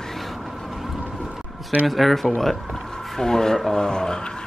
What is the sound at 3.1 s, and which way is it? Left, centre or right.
Speech, centre.